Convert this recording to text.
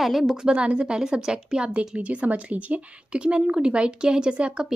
पहले बुक्स बताने से पहले सब्जेक्ट भी आप देख लीजिए, समझ लीजिए, क्योंकि मैंने इनको डिवाइड किया है। जैसे आपका।